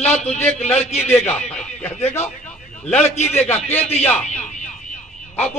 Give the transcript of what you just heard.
अल्लाह तुझे एक लड़की देगा। क्या देगा? लड़की देगा। के दिया? अब।